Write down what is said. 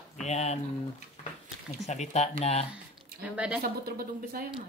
Yan. Magsalita na. Ay, bada. Sabot ra ba tong Bisaya ma?